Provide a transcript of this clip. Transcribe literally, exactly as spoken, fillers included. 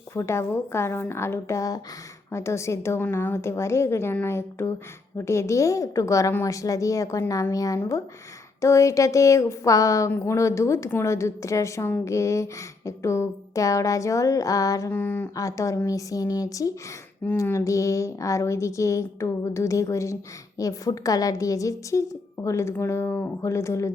ফোটাবো, কারণ আলুটা হয়তো সেদ্ধও না হতে পারে, এই জন্য একটু ফুটিয়ে দিয়ে একটু গরম মশলা দিয়ে এখন নামিয়ে আনবো। তো এটাতে গুঁড়ো দুধ, গুঁড়ো দুধটার সঙ্গে একটু কেওড়া জল আর আতর মিশিয়ে নিয়েছি দিয়ে, আর ওইদিকে একটু দুধে করে এ ফুড কালার দিয়ে দিচ্ছি, হলুদ গুঁড়ো, হলুদ হলুদ।